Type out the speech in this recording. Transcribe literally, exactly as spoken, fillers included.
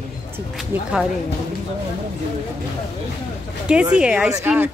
ठीक, ये खा रहे हैं। कैसी है आइसक्रीम?